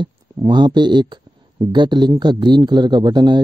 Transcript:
वहाँ पे एक गेट लिंक का ग्रीन कलर का बटन आएगा।